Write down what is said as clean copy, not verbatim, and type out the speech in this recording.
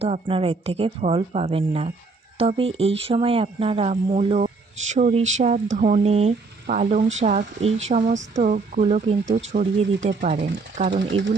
আপনারা এর থেকে ফল পাবেন না। তবে এই সময় আপনারা মূলো, সরিষা, ধনে, পালং শাক এই সমস্তগুলো কিন্তু ছড়িয়ে দিতে পারেন, কারণ এগুলো।